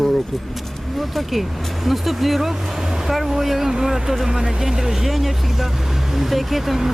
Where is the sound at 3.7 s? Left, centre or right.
Centre.